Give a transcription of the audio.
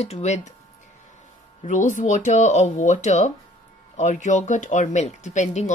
With rose water or water or yogurt or milk, depending